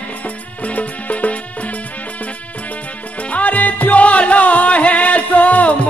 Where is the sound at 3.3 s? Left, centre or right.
Left.